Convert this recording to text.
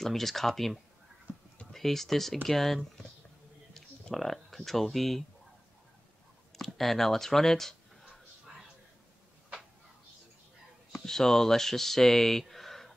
Let me just copy and paste this again. My bad. Control V. And now let's run it. So let's just say